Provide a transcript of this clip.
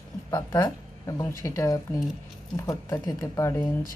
পাতা, এবং সেটা আপনি ভর্তা খেতে পারেন।